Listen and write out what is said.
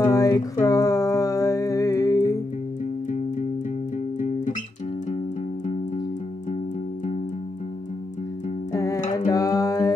I cry. And I